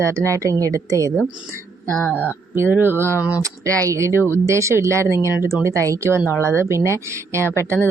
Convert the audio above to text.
ഷർട്ടിനായിട്ട് ഇങ്ങ് എടുത്തേത്. ഇതൊരു ഒരു ഉദ്ദേശമില്ലായിരുന്നു ഇങ്ങനൊരു തുണി തയ്ക്കുമെന്നുള്ളത്. പിന്നെ പെട്ടെന്ന്.